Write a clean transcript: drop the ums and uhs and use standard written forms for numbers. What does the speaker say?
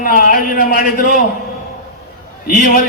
ಆಯೋಜನೆ ಮಾಡಿದ್ರು. ಈ ವರ್ಷ.